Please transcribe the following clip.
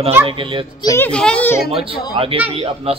बनाने के लिए thank you so much. आगे भी अपना।